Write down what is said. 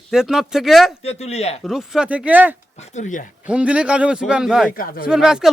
টেকনাফ থেকে তেতুলিয়া, রূপসা থেকে পাথুরিয়া। ফোন দিলে কাজ হবে সুফিয়ান ভাই। দিলেই কাজ হবে। সুফিয়ান ভাই, আজকে।